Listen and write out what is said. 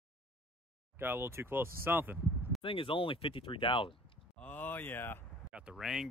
Got a little too close to something. Thing is only 53,000. Oh yeah. Got the rain.